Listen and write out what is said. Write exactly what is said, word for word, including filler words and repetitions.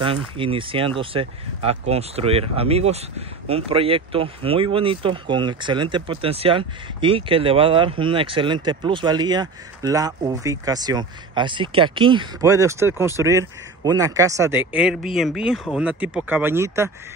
Están iniciándose a construir. Amigos, un proyecto muy bonito con excelente potencial y que le va a dar una excelente plusvalía la ubicación. Así que aquí puede usted construir una casa de Airbnb o una tipo cabañita.